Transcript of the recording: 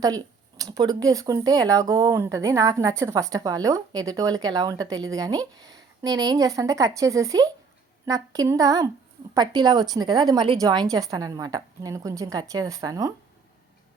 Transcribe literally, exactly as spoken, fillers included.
పొడుగ్గా వేసుకుంటే ఎలాగో ఉంటుంది, నాకు నచ్చదు first of all. ఎదుటి వాళ్ళకి ఎలా ఉంటుందో తెలియదు కానీ నేనేం చేస్తానంటే కట్ చేసేసి నాకు కింద పట్టీలాగా వచ్చింది కదా, అది మళ్ళీ జాయిన్ చేస్తానన్నమాట. నేను కొంచెం కట్ చేసేస్తాను.